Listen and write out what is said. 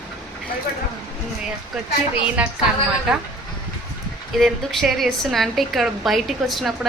మీ అక్క వచ్చి రీనక్క అనమాట. ఇది ఎందుకు షేర్ చేస్తున్నా అంటే ఇక్కడ బయటికి వచ్చినప్పుడు.